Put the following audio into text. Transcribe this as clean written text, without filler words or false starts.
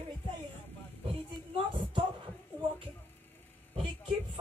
Retired, he did not stop working. He kept.